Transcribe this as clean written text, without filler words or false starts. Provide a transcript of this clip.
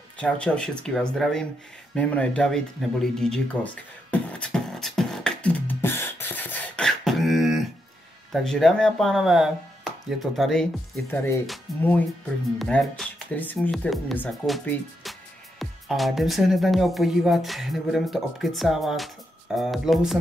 Čau, čau, všechny vás zdravím. Mé jméno je David, neboli DJ Kosk. Takže dámy a pánové, je to tady, je tady můj první merch, který si můžete u mě zakoupit. A jdem se hned na něho podívat, nebudeme to obkecávat. Dlouho jsem